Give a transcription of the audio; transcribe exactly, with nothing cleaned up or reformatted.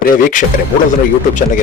ಪ್ರಿಯ ವೀಕ್ಷಕರೇ, ಮೂಡಲಧ್ವನಿ ಯೂಟ್ಯೂಬ್ ಚಾನಲ್ಗೆ.